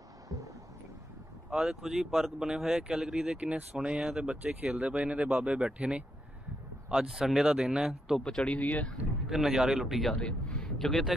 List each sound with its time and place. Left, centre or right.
1.5 s speech: centre
8.2 s speech: centre
8.5 s speech: left
9.3 s speech: centre
10.1 s speech: centre